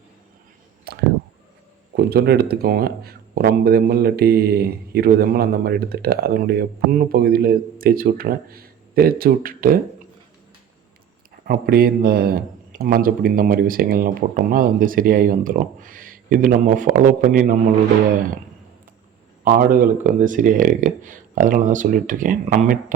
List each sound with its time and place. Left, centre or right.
0.9 s clicking: right
2.0 s speech: right
11.4 s speech: right
19.5 s speech: right